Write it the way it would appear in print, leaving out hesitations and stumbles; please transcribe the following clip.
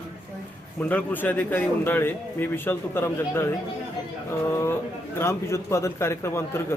मंडळ कृषी अधिकारी उंडाळे, मी विशाल तुकाराम जगदाळे. ग्राम बीजोत्पादन कार्यक्रमांतर्गत.